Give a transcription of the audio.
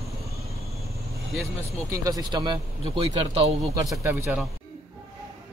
ये इसमें स्मोकिंग का सिस्टम है, जो कोई करता हो वो कर सकता है बेचारा।